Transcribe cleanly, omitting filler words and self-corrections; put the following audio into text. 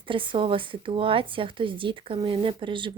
Стресова ситуація, хто з дітками, не переживає.